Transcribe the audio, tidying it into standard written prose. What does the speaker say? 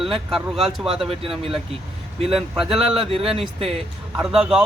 కర్రు కాల్చి వాత పెట్టినాం వీళ్ళకి. వీళ్ళని ప్రజలల్లో తిరగనిస్తే అర్ధ.